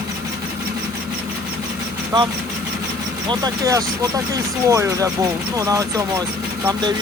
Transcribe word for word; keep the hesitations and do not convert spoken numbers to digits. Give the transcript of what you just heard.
Там отакий, аж, отакий слой вже був, ну, на цьому ось, там, де.